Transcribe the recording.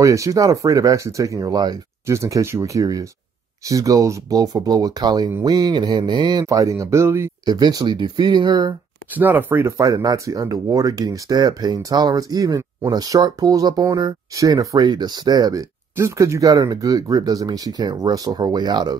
Oh yeah, she's not afraid of actually taking your life, just in case you were curious. She goes blow for blow with Colleen Wing and hand-to-hand fighting ability, eventually defeating her. She's not afraid to fight a Nazi underwater, getting stabbed, pain tolerance. Even when a shark pulls up on her, she ain't afraid to stab it. Just because you got her in a good grip doesn't mean she can't wrestle her way out of it.